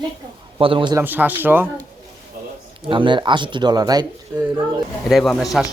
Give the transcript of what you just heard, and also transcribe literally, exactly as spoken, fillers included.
প্রথমে গেছিলাম সাতশো আপনার আটষট্টি ডলার, রাইট? এটাই আপনার সাতশো।